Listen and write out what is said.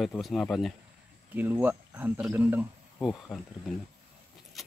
Itu senapannya? Killua Hunter Gendeng. Hunter Gendeng.